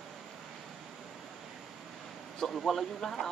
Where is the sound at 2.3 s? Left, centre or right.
Centre.